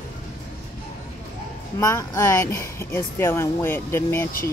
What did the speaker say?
My aunt is dealing with dementia.